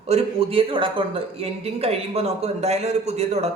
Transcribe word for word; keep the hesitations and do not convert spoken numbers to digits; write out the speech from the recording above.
ഒരു പുതിയ തുടക്കമുണ്ട്. എൻഡിങ് കഴിയുമ്പോൾ നോക്കും, എന്തായാലും ഒരു പുതിയ തുടക്കം.